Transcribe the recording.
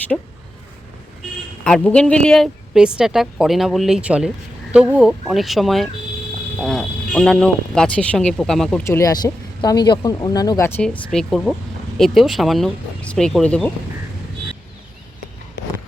আর বুগেনভেলিয়ার pest attack করে না বললেই চলে, তবুও অনেক সময় অন্যান্য গাছের সঙ্গে পোকামাকড় চলে আসে। তো আমি যখন অন্যান্য গাছে স্প্রে করব, এতেও সামান্য স্প্রে করে দেবো।